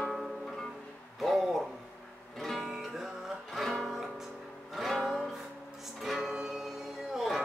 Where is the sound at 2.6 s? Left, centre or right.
Centre.